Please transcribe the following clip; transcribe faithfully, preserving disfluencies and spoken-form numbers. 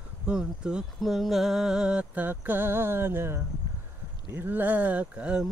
Untuk mengatakannya bila kamu.